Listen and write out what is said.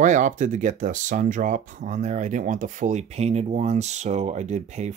I opted to get the Sundrop on there. I didn't want the fully painted ones, so I did pay